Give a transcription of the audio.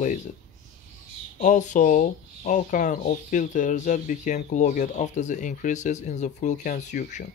Also, all kind of filters that became clogged after the increases in the fuel consumption.